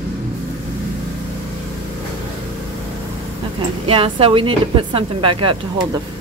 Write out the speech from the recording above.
Okay, yeah, so we need to put something back up to hold the